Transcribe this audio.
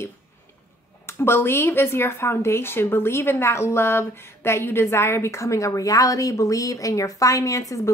Believe is your foundation. Believe in that love that you desire becoming a reality. Believe in your finances.